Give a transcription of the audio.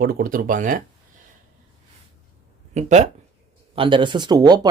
போட்டு கொடுத்துருப்பாங்க. இப்போ அந்த ரெசிஸ்டர் ஓப்பன்.